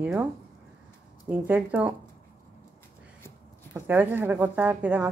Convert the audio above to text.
Miro, intento, porque a veces al recortar quedan.